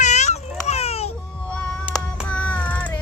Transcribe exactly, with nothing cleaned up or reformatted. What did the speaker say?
বন্ধু আমারে।